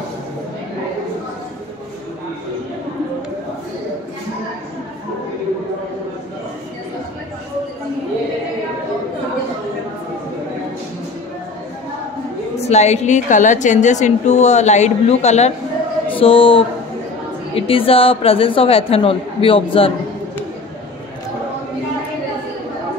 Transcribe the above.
Slightly color changes into a light blue color, so it is a presence of ethanol we observe.